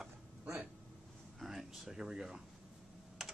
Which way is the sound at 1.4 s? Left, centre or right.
Centre.